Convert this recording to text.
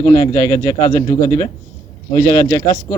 কোনো এক জায়গায় যে কাজে ঢুকে দিবে, ওই জায়গায় যে কাজ।